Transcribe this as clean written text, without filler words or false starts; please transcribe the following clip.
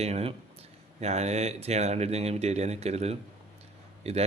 ചെയ്യണം. ഞാൻ ചെയ്യണ കണ്ടിട്ട് നിങ്ങൾ ഇമിറ്റേറ്റ് ചെയ്യാൻ നിൽക്കരുത്. ഇത്.